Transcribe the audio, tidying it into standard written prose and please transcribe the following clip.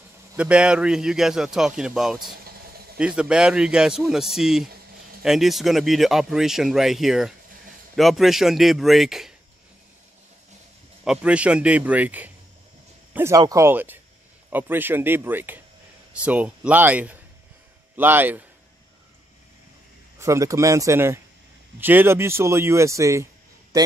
The battery you guys are talking about. This is the battery you guys want to see, and this is going to be the operation right here. The Operation Daybreak. Operation Daybreak. That's how I call it. Operation Daybreak. So live from the command center, JW Solar USA.